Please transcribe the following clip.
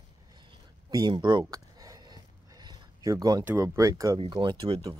Being broke. You're going through a breakup, you're going through a divorce.